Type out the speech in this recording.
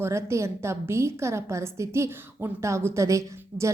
ಕೊರತೆಯಂಥ ಭೀಕರ ಪರಿಸ್ಥಿತಿ ಉಂಟಾಗುತ್ತದೆ.